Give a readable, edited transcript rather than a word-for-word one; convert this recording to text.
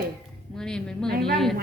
มื้อนี้เป็นมื้อดี